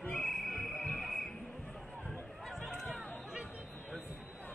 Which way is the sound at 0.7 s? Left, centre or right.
Centre.